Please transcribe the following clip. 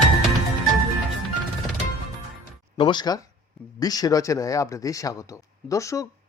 নমস্কার, বিশ্বের রচনায় আপনাদের স্বাগত। দর্শক,